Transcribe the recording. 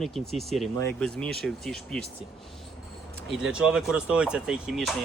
Кінці сірий, воно якби змішує в цій шпічці. І для чого використовується цей хімічний?